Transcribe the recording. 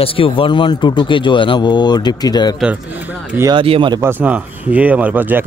Rescue 1122 के जो है ना वो डिप्टी डायरेक्टर यार, ये हमारे पास जैक।